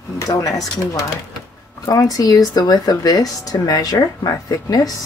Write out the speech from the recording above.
Don't ask me why. I'm going to use the width of this to measure my thickness.